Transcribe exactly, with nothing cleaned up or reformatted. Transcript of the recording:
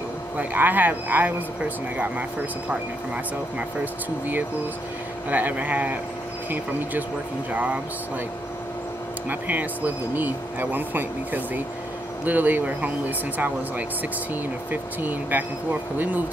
Like I have, I was the person that got my first apartment for myself. My first two vehicles that I ever had came from me just working jobs. Like my parents lived with me at one point because they literally were homeless since I was like sixteen or fifteen, back and forth. 'Cause we moved.